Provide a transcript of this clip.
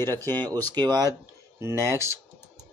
रखे हैं। उसके बाद नेक्स्ट।